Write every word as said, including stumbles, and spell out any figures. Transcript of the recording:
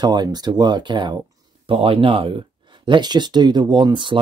Times to work out, but I know. Let's just do the one slow.